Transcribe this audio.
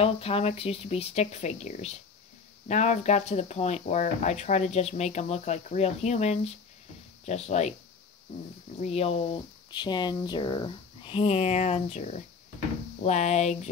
Comics used to be stick figures. Now I've got to the point where I try to just make them look like real humans, just like real chins or hands or legs.